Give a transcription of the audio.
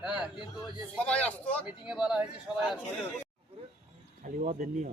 হ্যাঁ, কিন্তু ওই যে সবাই আসতো। মিটিং এ বলা হয়েছে সবাই আসবে। খালি ওদের নিয়ম।